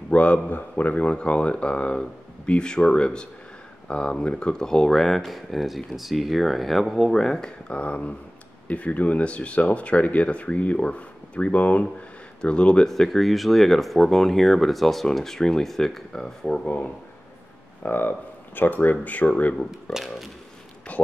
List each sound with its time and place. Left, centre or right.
0.1 s a man's voice: left
12.9 s speech: centre
16.6 s speech: left
19.7 s speech: centre
20.9 s a sound: left